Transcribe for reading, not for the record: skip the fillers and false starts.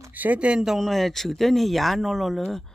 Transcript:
Sẽ tên đồng này chữ tên này giá nó lo lỡ.